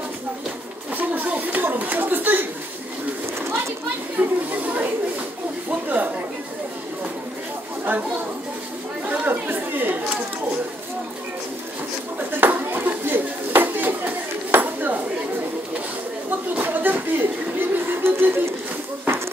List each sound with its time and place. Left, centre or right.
0.9 s a sound: right
3.4 s pigeon: right
4.2 s a sound: right
5.7 s chatter: right
9.2 s chatter: right
12.3 s dishes: right
16.3 s chuckle: right